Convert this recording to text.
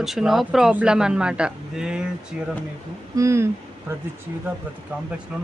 No problem అన్నమాట. ఇదే చీర మీకు ప్రతి చీర ప్రతి కాంప్లెక్స్ లో.